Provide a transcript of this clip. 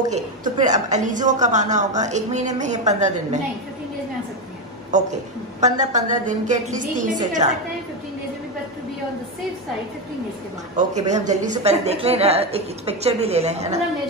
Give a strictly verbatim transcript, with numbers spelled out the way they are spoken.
Okay, तो फिर अब अलीजे को कब आना होगा? एक महीने में या पंद्रह दिन में? नहीं, फिफ्टीन डेज में आ सकती हैं। ओके, पंद्रह पंद्रह दिन के एटलीस्ट तीन से चार। सकते हैं, फिफ्टीन डेज में भी, but to be on the safe side fifteen days के बाद। ओके भाई, हम जल्दी से पहले देख लें ना, एक, एक पिक्चर भी ले लें, है ना? पूरा।